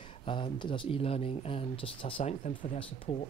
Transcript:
That does e-learning, and just to thank them for their support.